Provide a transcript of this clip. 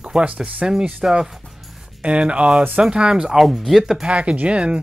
Request to send me stuff. And sometimes I'll get the package in.